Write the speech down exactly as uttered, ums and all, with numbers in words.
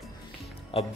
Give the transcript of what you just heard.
अब।